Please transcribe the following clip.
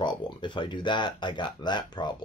Problem. If I do that, I got that problem.